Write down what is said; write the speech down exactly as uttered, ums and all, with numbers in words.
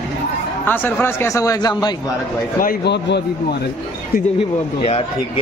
हाँ सरफराज, कैसा हुआ एग्जाम भाई? मुबारक भाई। भाई बहुत बहुत ईद मुबारक, तुझे भी बहुत बहुत। यार ठीक।